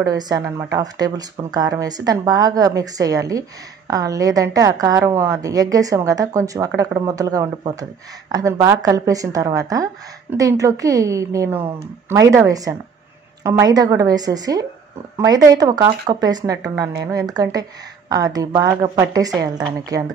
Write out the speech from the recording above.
వేసాను అనమాట. Half table spoon కారం వేసి దాన్ని బాగా మిక్స్ చేయాలి. లేదంటే ఆ కారం అది ఎగ్ వేసాము కదా, కొంచెం అక్కడక్కడ ముద్దలుగా ఉండిపోతుంది. అది బాగా కలిపేసిన తర్వాత దీంట్లోకి నేను మైదా వేసాను. ఆ మైదా కూడా వేసేసి, మైదా అయితే ఒక హాఫ్ కప్ వేసినట్టున్నాను నేను, ఎందుకంటే అది బాగా పట్టేసేయాలి దానికి.